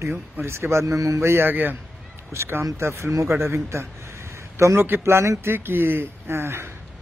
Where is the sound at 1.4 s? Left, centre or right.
Right.